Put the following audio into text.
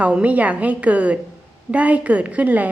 เขาไม่อยากให้เกิด ได้เกิดขึ้นแล้ว